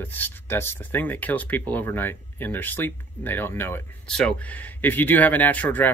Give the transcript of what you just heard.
That's the thing that kills people overnight in their sleep, and they don't know it. So if you do have a natural draft